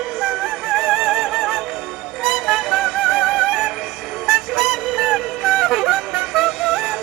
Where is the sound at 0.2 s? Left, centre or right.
Centre.